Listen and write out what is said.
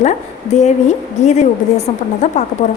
தேவி கீதை உபதேசம் பண்ணதை பார்க்க போகிறோம்.